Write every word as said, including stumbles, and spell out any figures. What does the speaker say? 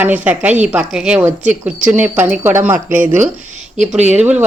అనేసాక ఈ పక్కకే వచ్చి కూర్చునే పని కూడా మాకు లేదు. ఇప్పుడు ఎరువులు.